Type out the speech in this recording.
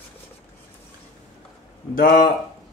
دا.